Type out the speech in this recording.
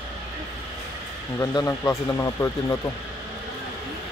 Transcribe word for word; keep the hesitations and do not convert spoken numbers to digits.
Ang ganda ng klase ng mga perfume na to.